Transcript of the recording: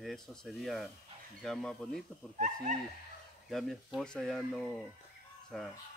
Eso sería ya más bonito, porque así ya mi esposa ya no, o sea,